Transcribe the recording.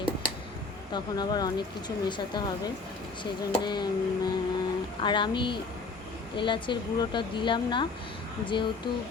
তখন আবার অনেক কিছু মেশাতে হবে, সেজন্যে। আর আমি এলাচের গুঁড়োটা দিলাম না, যেহেতু।